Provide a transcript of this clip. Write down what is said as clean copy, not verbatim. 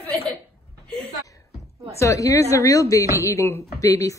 So here's the real baby eating baby.